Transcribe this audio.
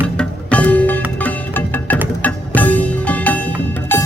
(no speech)